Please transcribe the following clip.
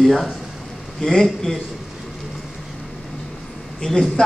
Que es que el Estado